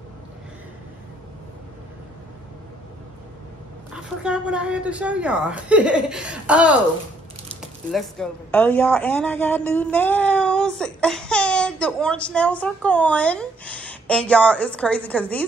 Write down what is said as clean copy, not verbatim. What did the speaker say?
I forgot what I had to show y'all. Oh, let's go. Oh, y'all, and I got new nails. The orange nails are gone. And y'all, it's crazy because these